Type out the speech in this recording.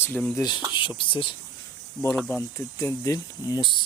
মুসলিমদের সবচেয়ে বড় বান্তির দিন।